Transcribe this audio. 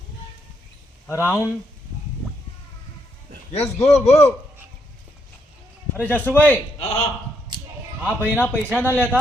Round. Yes, go go. અરે જસુભાઈ, આ ભાઈના પૈસા ના લેતા.